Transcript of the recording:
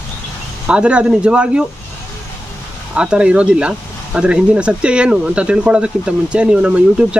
ಆದರೆ ಅದು ನಿಜವಾಗಿಯೂ ಆ ಥರ ಇರೋದಿಲ್ಲ. ಅದರ ಹಿಂದಿನ ಸತ್ಯ ಏನು ಅಂತ ತಿಳ್ಕೊಳ್ಳೋದಕ್ಕಿಂತ ಮುಂಚೆ ನೀವು ನಮ್ಮ ಯೂಟ್ಯೂಬ್